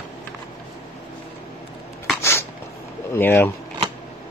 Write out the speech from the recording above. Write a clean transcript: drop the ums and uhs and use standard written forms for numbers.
นี่ครับ